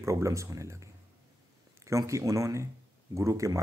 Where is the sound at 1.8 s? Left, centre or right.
Right.